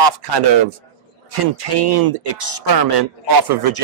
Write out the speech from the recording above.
Kind of contained experiment off of Virginia.